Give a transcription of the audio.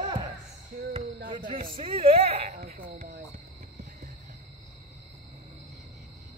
Yes. 2-0. Did you see that? Uncle Mike.